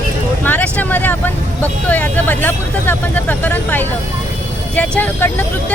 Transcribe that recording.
महाराष्ट्रामध्ये आपण बघतोय, आता बदलापूरचंच आपण जर प्रकरण पाहिलं, ज्याच्याकडनं कृत्य.